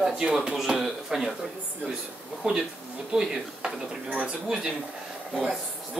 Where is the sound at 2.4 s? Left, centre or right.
Right.